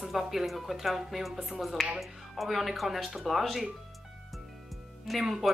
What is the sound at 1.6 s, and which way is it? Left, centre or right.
Speech, centre.